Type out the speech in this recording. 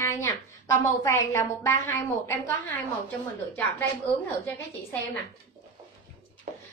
Nha. Còn màu vàng là 1321, em có hai màu cho mình lựa chọn. Đây em ướm thử cho các chị xem nè.